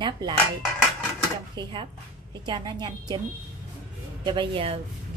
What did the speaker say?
Nắp lại trong khi hấp để cho nó nhanh chín. Và bây giờ.